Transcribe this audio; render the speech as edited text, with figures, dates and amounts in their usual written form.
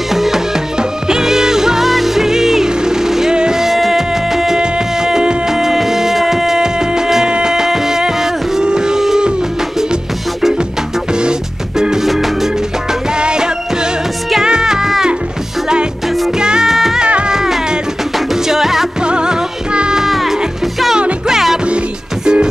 In one piece, yeah. Light up the sky, light the sky with your apple pie. Gonna grab a piece.